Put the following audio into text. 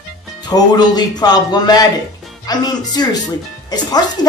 Totally problematic. I mean, seriously, is parsing